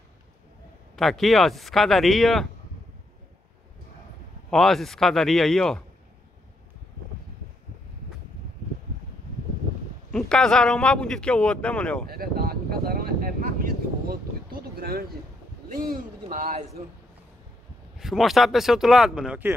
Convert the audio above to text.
Tá aqui, ó, as escadarias. Ó as escadarias aí, ó. Um casarão mais bonito que o outro, né, Manel? É verdade, um casarão é mais bonito que o outro. E tudo grande, lindo demais, viu? Deixa eu mostrar para esse outro lado, Manel, aqui.